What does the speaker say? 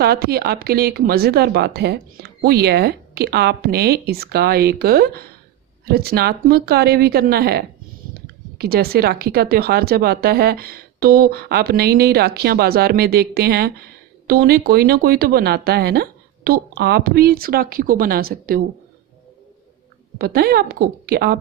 साथ ही आपके लिए एक मज़ेदार बात है, वो यह है कि आपने इसका एक रचनात्मक कार्य भी करना है कि जैसे राखी का त्यौहार जब आता है तो आप नई नई राखियाँ बाज़ार में देखते हैं तो उन्हें कोई ना कोई तो बनाता है ना, तो आप भी इस राखी को बना सकते हो। पता है आपको कि आप।